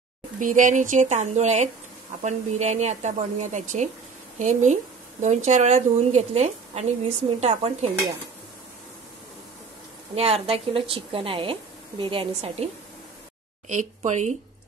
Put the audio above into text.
बिर्याणीचे तांदूळ आहेत, आपण बिर्याणी आता बनवूया त्याचे. हे मी 2-4 वेळा धुवून घेतले आणि 20 मिनिटं आपण ठेवूया. आणि अर्धा किलो चिकन आहे बिर्याणीसाठी. एक पळी.